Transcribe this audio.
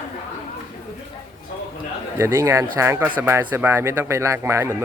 เดี๋ยวนี้งานช้างก็สบายๆไม่ต้องไปลากไม้เหมือน